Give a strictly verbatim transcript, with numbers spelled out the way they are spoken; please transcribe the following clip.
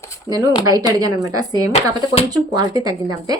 నేను బయట అడిగాను అనమాట, సేమ్, కాకపోతే కొంచెం క్వాలిటీ తగ్గింది అంతే.